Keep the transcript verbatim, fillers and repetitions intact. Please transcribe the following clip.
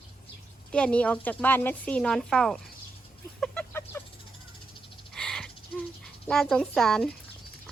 เตี้ยหนีออกจากบ้านแมสซี่นอนเฝ้า น่าสงสาร